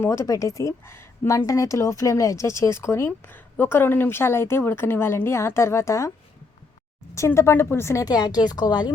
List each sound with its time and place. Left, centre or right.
0.0 s a woman's voice: left
7.1 s a woman's voice: left
8.0 s speech: left